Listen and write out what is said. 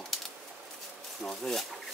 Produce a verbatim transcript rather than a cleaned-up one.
No xwb yom.